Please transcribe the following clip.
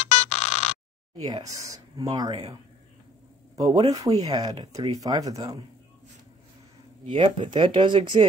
Yes, Mario. But what if we had 35 of them? Yep, that does exist.